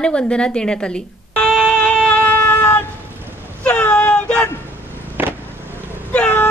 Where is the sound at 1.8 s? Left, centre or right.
Left.